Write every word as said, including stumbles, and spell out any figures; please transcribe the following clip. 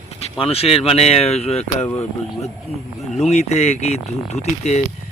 মানুষের মানে লুঙ্গিতে কি ধু- ধুতিতে।